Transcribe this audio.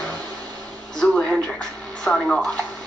Zula Hendricks, signing off.